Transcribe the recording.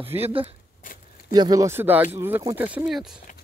Vida e a velocidade dos acontecimentos.